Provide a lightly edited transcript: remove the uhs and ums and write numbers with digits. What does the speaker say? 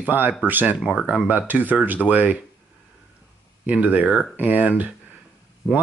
5% mark. I'm about 2/3 of the way into there, and